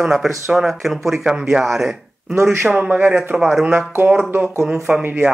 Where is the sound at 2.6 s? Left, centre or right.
Right.